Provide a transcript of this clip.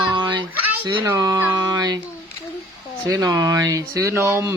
อย ซื้อหน่อย ซื้อหน่อย ซื้อนม